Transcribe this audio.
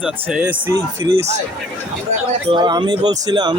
যাচ্ছে, AC, fridge. তো আমি বলছিলাম।